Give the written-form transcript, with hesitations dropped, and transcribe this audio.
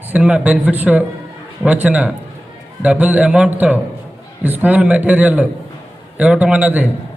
Cinema benefit show వచ్చిన double అమౌంట్తో ఈ school material ఇవ్వటం అన్నది.